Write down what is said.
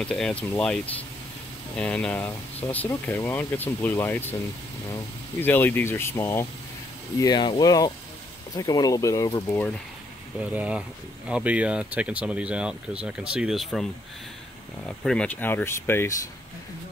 To add some lights, and so I said, okay, well, I'll get some blue lights, and you know, these LEDs are small. Yeah, well, I think I went a little bit overboard, but I'll be taking some of these out because I can see this from pretty much outer space.